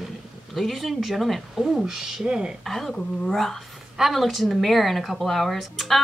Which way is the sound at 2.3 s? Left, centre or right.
Right.